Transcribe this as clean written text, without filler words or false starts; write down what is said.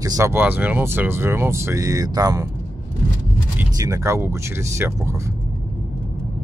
Соблазн вернуться, развернуться и там идти на Калугу через Серпухов.